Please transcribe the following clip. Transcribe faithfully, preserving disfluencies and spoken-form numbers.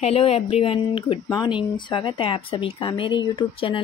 Hello everyone, good morning. स्वागत है आप सभी का मेरे यूट्यूब चैनल।